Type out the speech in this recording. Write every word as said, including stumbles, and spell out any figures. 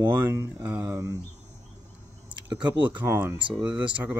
One, um, a couple of cons. So let's talk about.